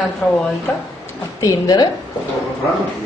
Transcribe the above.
Un'altra volta, attendere.